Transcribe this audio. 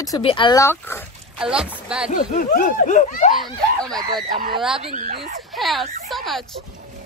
To be a locks buddy. And oh my god, I'm loving this hair so much.